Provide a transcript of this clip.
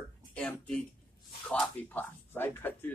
emptied coffee pot. So I got through.